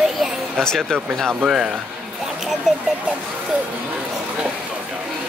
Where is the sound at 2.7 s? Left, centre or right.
Centre.